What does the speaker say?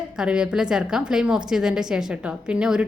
കറിവേപ്പില ചേർക്കാം. Flame off ചെയ്തതിന്റെ ശേഷം കേട്ടോ. പിന്നെ ഒരു